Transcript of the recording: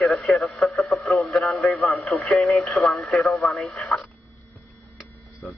Sierra Sierra, startup approved, runway 12, QNH 1018. Start.